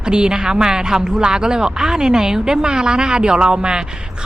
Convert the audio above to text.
พอดีนะคะ มาทำธุระก็เลยบอกไหนๆได้มาแล้วนะคะ เดี๋ยวเรามา